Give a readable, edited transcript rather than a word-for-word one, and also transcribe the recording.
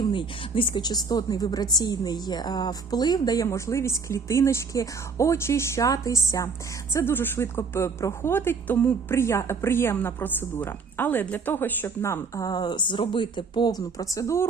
Низькочастотний вібраційний вплив дає можливість клітиночки очищатися. Це дуже швидко проходить, тому приємна процедура. Але для того, щоб нам зробити повну процедуру,